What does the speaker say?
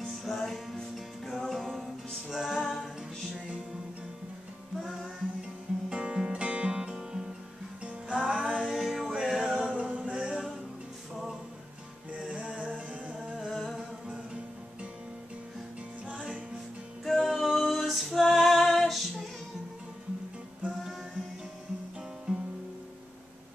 Life goes flashing by. I will live forever. Life goes flashing by.